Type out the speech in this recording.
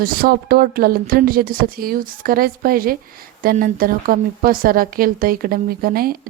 Soft वाटलं आणि थंडीच्या दिवसात हे यूज करायच पाहिजे. त्यानंतर हो का मी पसारा केलता इकडं मी का नाही.